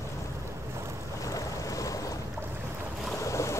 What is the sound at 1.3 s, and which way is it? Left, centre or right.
Boat, left.